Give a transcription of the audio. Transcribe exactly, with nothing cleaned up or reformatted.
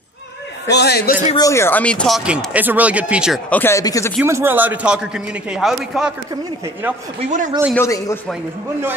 Well, hey, let's be real here. I mean, talking is a really good feature, okay? Because if humans were allowed to talk or communicate, how would we talk or communicate, you know? We wouldn't really know the English language. We wouldn't know.